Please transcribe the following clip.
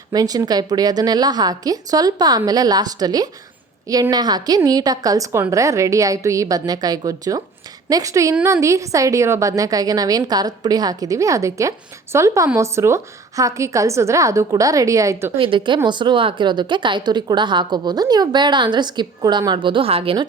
ಮೆಣಸಿನ್ಕಾಯಿ ಪುಡಿ ಅದನ್ನೆಲ್ಲ ಹಾಕಿ ಸ್ವಲ್ಪ ಆಮೇಲೆ ಲಾಸ್ಟಲ್ಲಿ ಎಣ್ಣೆ ಹಾಕಿ ನೀಟಾಗಿ ಕಲಿಸ್ಕೊಂಡ್ರೆ ರೆಡಿ ಆಯಿತು ಈ ಬದನೆಕಾಯಿ ಗೊಜ್ಜು. ನೆಕ್ಸ್ಟು ಇನ್ನೊಂದು ಈ ಸೈಡ್ ಇರೋ ಬದನೆಕಾಯಿಗೆ ನಾವೇನು ಖಾರದ ಪುಡಿ ಹಾಕಿದ್ದೀವಿ, ಅದಕ್ಕೆ ಸ್ವಲ್ಪ ಮೊಸರು ಹಾಕಿ ಕಲಸಿದ್ರೆ ಅದು ಕೂಡ ರೆಡಿ ಆಯಿತು. ಇದಕ್ಕೆ ಮೊಸರು ಹಾಕಿರೋದಕ್ಕೆ ಕಾಯಿ ತುರಿ ಕೂಡ ಹಾಕೋಬೋದು. ನೀವು ಬೇಡ ಅಂದರೆ ಸ್ಕಿಪ್ ಕೂಡ ಮಾಡ್ಬೋದು, ಹಾಗೇನು.